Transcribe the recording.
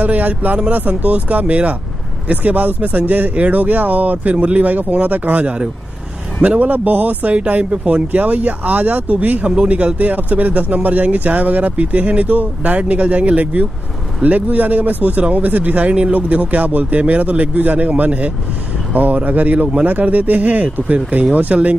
रहे आज प्लान बना संतोष का मेरा, इसके बाद उसमें संजय ऐड हो गया और फिर मुरली भाई का फ़ोन आता कहाँ जा रहे हो। मैंने बोला बहुत सही टाइम पे फ़ोन किया भैया, आ जा तू भी, हम लोग निकलते हैं। सबसे पहले 10 नंबर जाएंगे, चाय वगैरह पीते हैं, नहीं तो डायरेक्ट निकल जाएंगे lake view. Lake view जाने का मैं सोच रहा हूँ, वैसे डिसाइड नहीं, इन लोग देखो क्या बोलते हैं। मेरा तो लेक व्यू जाने का मन है और अगर ये लोग मना कर देते हैं तो फिर कहीं और चल लेंगे।